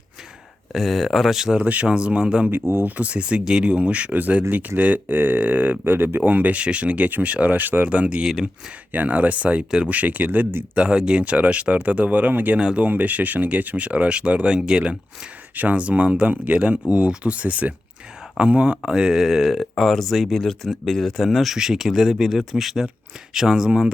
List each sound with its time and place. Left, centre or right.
0.7 s speech: centre
1.6 s speech: right
2.5 s speech: right
2.8 s speech: right
7.9 s speech: right
8.9 s speech: right
10.8 s speech: centre
12.3 s speech: right
12.5 s speech: centre
12.8 s speech: right; by 14.9 s centre
15.5 s speech: right; by 23.9 s centre